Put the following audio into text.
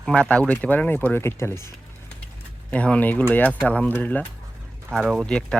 মাথা উড়াইতে পারে না, পরে কেটে লাইছি। এখন এগুলোই আছে আলহামদুলিল্লাহ। আরও দু একটা।